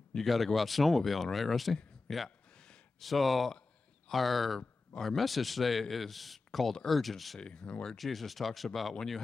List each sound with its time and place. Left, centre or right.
0.2 s speech: centre
2.5 s a sound: centre
3.0 s speech: centre
7.3 s speech: centre
8.0 s speech: centre